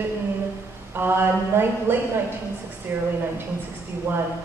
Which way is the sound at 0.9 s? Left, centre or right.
Right.